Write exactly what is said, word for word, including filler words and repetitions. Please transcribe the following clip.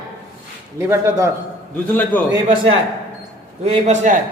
লিভারটা ধর। দুজন লাগবো। তুই এই পাশে আয়, তুই এই পাশে আয়।